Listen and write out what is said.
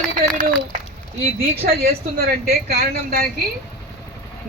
ఇక్కడ మీరు ఈ దీక్ష చేస్తున్నారంటే కారణం దానికి.